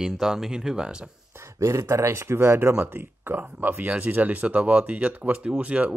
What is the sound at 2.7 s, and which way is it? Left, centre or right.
Speech, right.